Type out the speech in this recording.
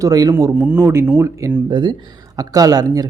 துறையிலும் ஒரு முன்னோடி நூல் என்பது அக்கால அறிஞர்கள்.